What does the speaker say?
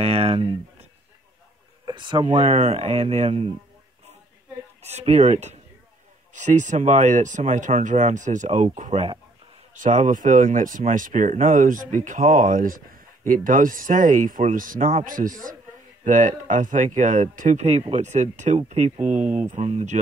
And somewhere, and then Spirit sees somebody that somebody turns around and says, oh crap. So I have a feeling that somebody Spirit knows, because it does say for the synopsis that I think two people, it said two people from the